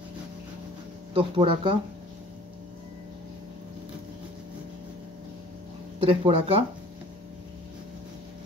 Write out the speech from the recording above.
2 por acá. 3 por acá.